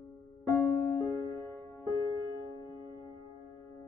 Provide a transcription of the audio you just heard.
(no speech)